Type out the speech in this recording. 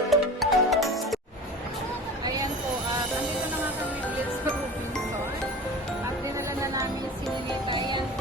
Ayan po, at andito na nga kami ulit sa Robinson. At dinala na namin si Ninita. Ayan.